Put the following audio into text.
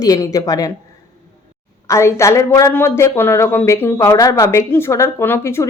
দিয়ে নিতে পারেন। আর এই তালের বড়ার মধ্যে কোনো রকম বেকিং পাউডার বা বেকিং সোডার কোনো কিছুর